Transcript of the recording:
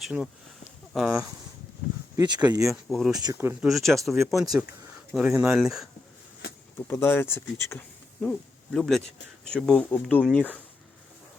А пічка є в погрузчику. Дуже часто в японців оригінальних попадається пічка. Ну, люблять, щоб був обдув ніг.